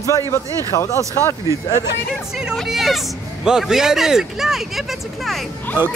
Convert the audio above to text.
Moet wel iemand ingaan, want anders gaat hij niet. Kan je niet zien hoe die is? Wat, ben jij erin? Jij bent te klein, jij bent te klein. Oké.